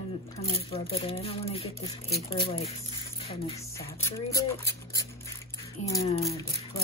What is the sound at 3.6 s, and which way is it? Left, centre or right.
Speech, centre.